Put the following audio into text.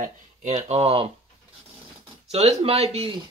And so this might be.